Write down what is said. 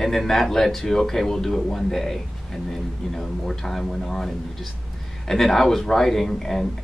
And then that led to, okay, we'll do it one day. And then, you know, more time went on, and then I was writing, and